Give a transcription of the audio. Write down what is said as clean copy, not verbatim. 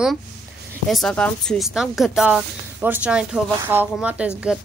Հեսա կարամ ցույց տամ, գտա, որ շայն թովը խաղում ա, տես։